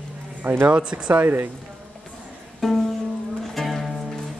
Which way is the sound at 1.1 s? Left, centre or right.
Right.